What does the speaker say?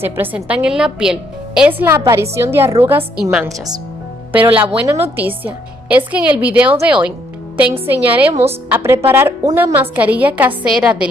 Se presentan en la piel es la aparición de arrugas y manchas. Pero la buena noticia es que en el video de hoy te enseñaremos a preparar una mascarilla casera de